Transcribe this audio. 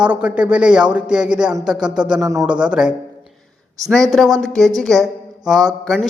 ಮಾರುಕಟ್ಟೆ ಬೆಲೆ ಯಾವ ರೀತಿಯಾಗಿದೆ ಅಂತಕ್ಕಂಥದ್ದನ್ನು ನೋಡೋದಾದರೆ ಸ್ನೇಹಿತರೆ, 1 ಕೆಜಿಗೆ ಕನಿಷ್ಠ.